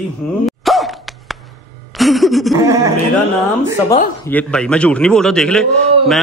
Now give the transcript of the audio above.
हूँ। मेरा नाम सबा। ये भाई मैं झूठ नहीं बोल रहा, देख ले मैं।